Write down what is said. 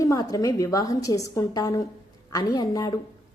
మాత్రమే వివాహం చేసుకుంటాను అని అన్నాడు.